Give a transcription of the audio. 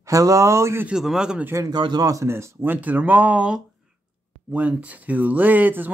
Hello, YouTube, and welcome to Trading Cards of Awesomeness. Went to the mall, went to Lids.